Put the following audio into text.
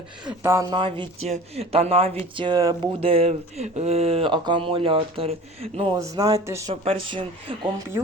Та навіть буде акумулятор. Ну, знаєте, що перші комп'ютери.